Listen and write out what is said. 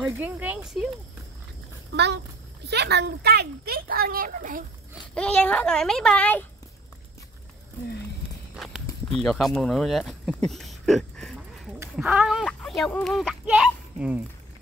Hơi gán gán xíu. Bằng sẽ bằng tay ký con nha mấy bạn. Đừng vậy hết rồi mấy bay. Gì vào không luôn nữa chứ. Thôi con đặt dụng con chặt ghét. Ừ.